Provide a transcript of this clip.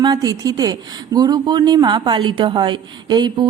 তিথিতে গুরু পূর্ণিমা পালিত হয়। এই।